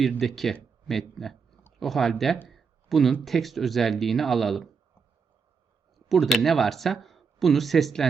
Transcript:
1'deki metni. O halde bunun text özelliğini alalım. Burada ne varsa bunu seslendirelim.